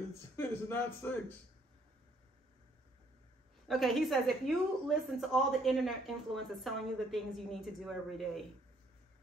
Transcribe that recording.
It's not 6. Okay, he says, if you listen to all the internet influencers telling you the things you need to do every day.